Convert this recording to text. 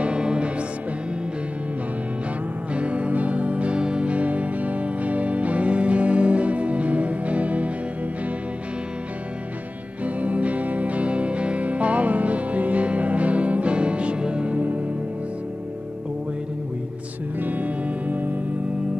Of spending my life with you. All of the adventures awaiting we two.